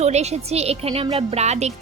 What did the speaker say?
চলে এসেছি, এখানে আমরা ব্রা।